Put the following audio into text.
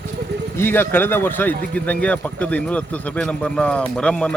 ಈಗ ಕಳೆದ ವರ್ಷ ಇದ್ದಕ್ಕಿದ್ದಂಗೆ ಪಕ್ಕದ 210 ಸರ್ವೆ ನಂಬರ್ನ ಮರಮ್ಮನ.